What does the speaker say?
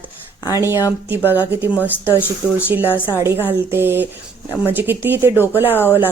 आणि ती बघा किती मस्त अशी तुळशीला साडी घालते, म्हणजे किती ते डोकं लावावं लागतं.